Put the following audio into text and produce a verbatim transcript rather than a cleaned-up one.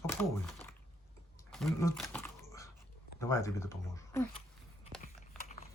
Розпаковуй. Ну, давай я тобі допоможу.